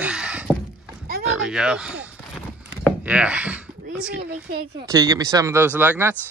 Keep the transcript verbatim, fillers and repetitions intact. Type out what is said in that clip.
There we go. Yeah. Let's get, can you get me some of those lug nuts?